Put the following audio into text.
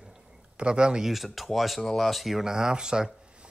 But I've only used it twice in the last year and a half, so.